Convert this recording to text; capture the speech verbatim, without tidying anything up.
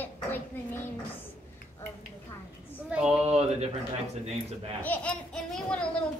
Like the names of the kinds. Like, Oh, the different types of names of bats. Yeah, and, and we went a little.